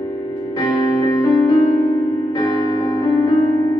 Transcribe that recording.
(no speech)